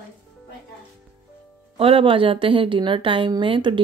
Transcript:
और अब आ जाते हैं डिनर टाइम में। तो।